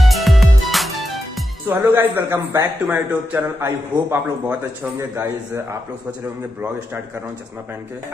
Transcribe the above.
So hello guys, welcome back to my YouTube channel. I hope आप लोग बहुत अच्छे होंगे। गाइस आप लोग सोच रहे होंगे ब्लॉग स्टार्ट कर रहा हूँ चश्मा पहन के।